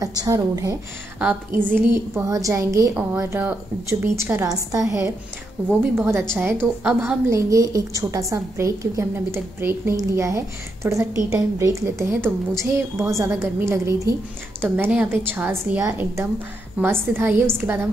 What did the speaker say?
अच्छा रोड है, आप इजीली पहुंच जाएंगे और जो बीच का रास्ता है वो भी बहुत अच्छा है। तो अब हम लेंगे एक छोटा सा ब्रेक, क्योंकि हमने अभी तक ब्रेक नहीं लिया है। थोड़ा सा T time break लेते हैं। तो मुझे बहुत ज़्यादा गर्मी लग रही थी तो मैंने यहाँ पे छाछ लिया, एकदम मस्त था ये। उसके बाद हम